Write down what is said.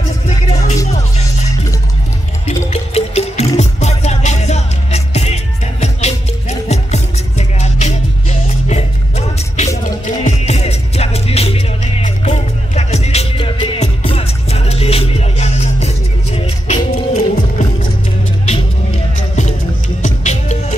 Just flick it up. Right side, right side.